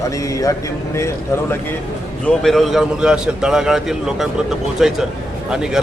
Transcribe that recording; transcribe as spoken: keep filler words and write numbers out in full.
आणि ह्या टीमने ठरवलं की जो बेरोजगार मुलगा असेल, तळागाळातील लोकांपर्यंत पोहोचायचं आणि.